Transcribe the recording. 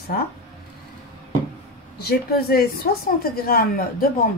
Ça. J'ai pesé 60 grammes de bonbons.